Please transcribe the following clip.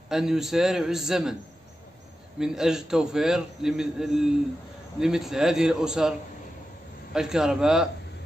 أن يسارع الزمن من أجل توفير لمثل هذه الأسر الكهرباء.